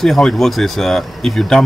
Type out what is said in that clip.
How it works is if you dump